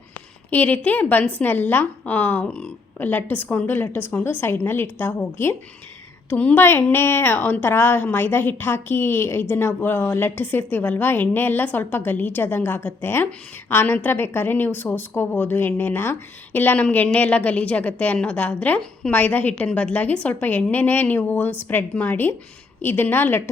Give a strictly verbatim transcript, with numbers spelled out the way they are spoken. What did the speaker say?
ಈ ರೀತಿ ಬನ್ಸ್ನೆಲ್ಲ ಲಟ್ಟಿಸ್ಕೊಂಡು ಲಟ್ಟಿಸ್ಕೊಂಡು ಸೈಡ್ನಲ್ಲಿ ಇಡ್ತಾ ಹೋಗಿ. ತುಂಬ ಎಣ್ಣೆ ಒಂಥರ ಮೈದಾ ಹಿಟ್ಟು ಹಾಕಿ ಇದನ್ನು ಲಟ್ಟಿಸಿರ್ತೀವಲ್ವ, ಎಣ್ಣೆ ಎಲ್ಲ ಸ್ವಲ್ಪ ಗಲೀಜಾದಂಗೆ ಆಗುತ್ತೆ. ಆನಂತರ ಬೇಕಾದ್ರೆ ನೀವು ಸೋಸ್ಕೋಬೋದು ಎಣ್ಣೆನ. ಇಲ್ಲ ನಮ್ಗೆ ಎಣ್ಣೆ ಎಲ್ಲ ಗಲೀಜಾಗುತ್ತೆ ಅನ್ನೋದಾದರೆ ಮೈದಾ ಹಿಟ್ಟಿನ ಬದಲಾಗಿ ಸ್ವಲ್ಪ ಎಣ್ಣೆನೇ ನೀವು ಸ್ಪ್ರೆಡ್ ಮಾಡಿ ಇದನ್ನು ಲಟ್ಟಿಸ್.